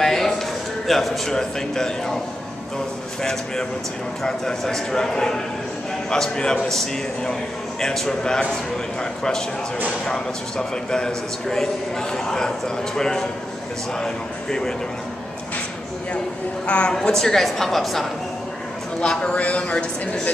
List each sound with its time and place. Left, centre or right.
0.0 s a sound: centre
0.8 s a man's voice: centre
3.2 s a man's voice: centre
10.0 s a man's voice: centre
16.6 s a man's voice: left
16.9 s a woman's voice: centre
18.9 s a man's voice: left